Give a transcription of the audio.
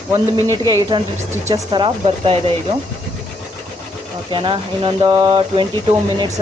ಒಂದು ಮಿನಿಟ್ಗೆ 800 ಸ್ಟಿಚಸ್ ಥರ ಬರ್ತಾ ಇದೆ ಇದು, ಓಕೆನಾ? ಇನ್ನೊಂದು 22 ಮಿನಿಟ್ಸ್.